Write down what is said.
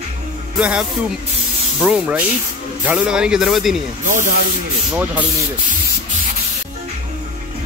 You don't have to broom, right? झाड़ू लगाने की जरूरत ही नहीं है। No झाड़ू needed. No झाड़ू needed.